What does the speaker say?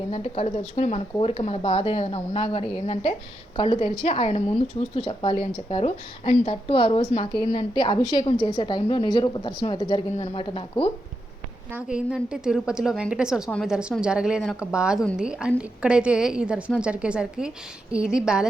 ఏంటంటే కళ్ళు తెరుచుకుని మన కోరిక, మన బాధ ఏదైనా ఉన్నా కానీ ఏంటంటే కళ్ళు తెరిచి ఆయన ముందు చూస్తూ చెప్పాలి అని చెప్పారు. అండ్ that ఆ రోజు మాకేంటంటే అభిషేకం చేసే టైంలో నిజరూప దర్శనం అయితే జరిగిందనమాట. నాకేంటంటే తిరుపతిలో వెంకటేశ్వర స్వామి దర్శనం జరగలేదని ఒక బాధ ఉంది. అండ్ ఇక్కడైతే ఈ దర్శనం జరిగేసరికి ఇది బ్యాలెన్స్.